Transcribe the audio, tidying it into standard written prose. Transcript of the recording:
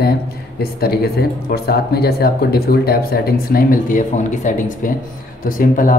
हैं इस तरीके से। और साथ में जैसे आपको default app settings नहीं मिलती है फ़ोन की सेटिंग्स पे, तो सिंपल आप।